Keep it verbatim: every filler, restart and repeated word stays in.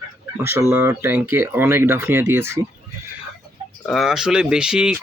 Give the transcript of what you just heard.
মাশাআল্লাহ, ট্যাঙ্কে অনেক ডাফনিয়া দিয়েছি। আসলে বেশি।